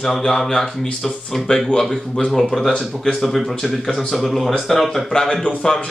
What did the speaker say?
Možná udělám nějaký místo v bagu, abych vůbec mohl protáčet Pokéstopy, protože teďka jsem se o to dlouho nestaral, tak právě doufám, že